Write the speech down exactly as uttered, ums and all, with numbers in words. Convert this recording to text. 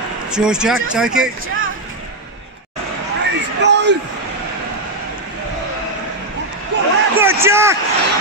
It's yours, Jack, take it. It's both! Go on, Jack!